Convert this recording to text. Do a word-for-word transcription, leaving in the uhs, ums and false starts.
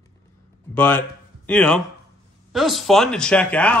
But, you know, it was fun to check out.